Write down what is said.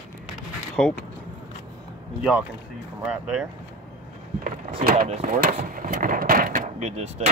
Hope y'all can see from right there. See how this works. Get this thing.